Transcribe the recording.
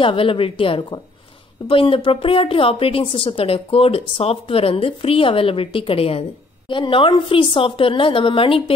அவைலபிலிட்டியாக இருக்கும். இப்போ இந்த ப்ரொப்ரைட்டரி ஆப்ரேட்டிங் சிஸ்டத்தோட கோடு சாஃப்ட்வேர் வந்து ஃப்ரீ அவைலபிலிட்டி கிடையாது. நான் ஃப்ரீ சாஃப்ட்வேர்னா நம்ம மணி பே.